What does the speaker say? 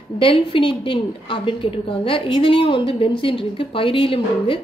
டெல்ஃபினிடின் அப்படின்னு கேட்டிருக்காங்க. இதுலேயும் வந்து பென்சின் ரிங்கு, பைரீலியம் ரிங்கு.